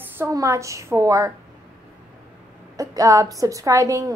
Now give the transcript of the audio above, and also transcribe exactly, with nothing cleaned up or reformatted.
So much for uh, subscribing.